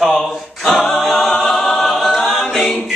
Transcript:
Call on me.